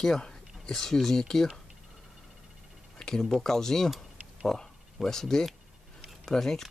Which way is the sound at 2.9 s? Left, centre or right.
Centre.